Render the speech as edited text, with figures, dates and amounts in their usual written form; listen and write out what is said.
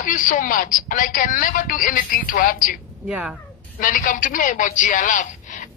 You so much and I can never do anything to hurt you. Na nikamtumia emoji ya love.